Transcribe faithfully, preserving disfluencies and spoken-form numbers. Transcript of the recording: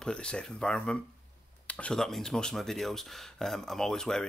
Completely safe environment. So that means most of my videos, um, I'm always wearing